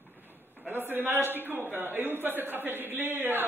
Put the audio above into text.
Maintenant, c'est les mariages qui comptent, hein. Et une fois cette affaire réglée.